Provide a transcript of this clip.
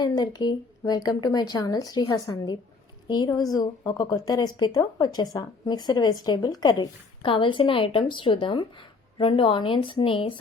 అందరికీ welcome to my channel Sriha Sandeep. ఈరోజు ఒక కొత్త రెసిపీతో వచ్చేసా, mixed vegetable curry. కావాల్సిన ఐటమ్స్ చూద్దాం. 2 ఆనియన్స్ని